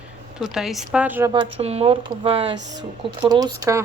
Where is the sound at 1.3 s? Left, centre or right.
Centre.